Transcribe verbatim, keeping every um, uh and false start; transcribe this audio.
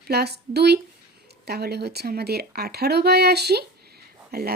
Plus দুই, তাহলে হচ্ছে আমাদের আঠারো বাই আশি। আর।